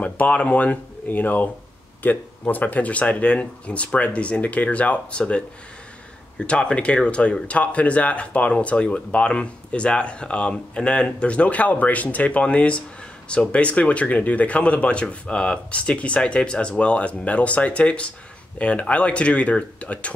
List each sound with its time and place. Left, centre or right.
0.0 s speech: left
6.4 s speech: left